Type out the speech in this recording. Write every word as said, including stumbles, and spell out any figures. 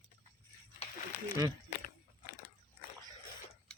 อืม